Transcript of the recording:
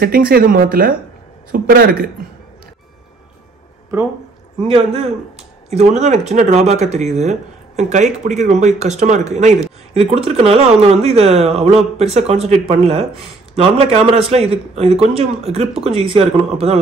Settings எதுவும் மாற்றல, சூப்பராக இருக்குது. அப்புறம் இங்கே வந்து இது ஒன்று தான் எனக்கு சின்ன ட்ராபேக்காக தெரியுது. என் கைக்கு பிடிக்கிறது ரொம்ப கஷ்டமாக இருக்குது. ஏன்னா இது கொடுத்துருக்கனால அவங்க வந்து இதை அவ்வளோ பெருசாக கான்சன்ட்ரேட் பண்ணல. நார்மலாக கேமராஸில் இது கொஞ்சம் க்ரிப்பு கொஞ்சம் ஈஸியாக இருக்கணும், அப்போ தான்.